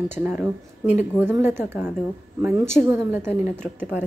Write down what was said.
అంటున్నారు, నేను గోధుమలతో కాదు, మంచి గోధుమలతో నేను తృప్తిపరుస్తాను.